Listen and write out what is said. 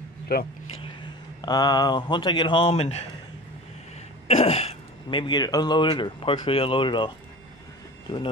So once I get home and maybe get it unloaded or partially unloaded, I'll do another.